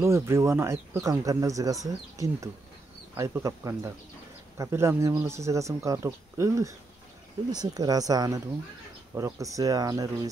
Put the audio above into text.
Hello everyone, aipé kangkandak jega sé, kintu aipé kapkandak. Kapila émyémílo sé jega sém katok, ílí, ílí sé kérasé ané dung, odokké sé ané rui.